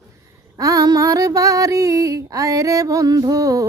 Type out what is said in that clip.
আমার বাড়ি আয়রে বন্ধু।